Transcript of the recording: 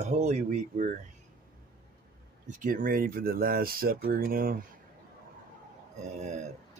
Holy Week, we're just getting ready for the Last Supper, you know, and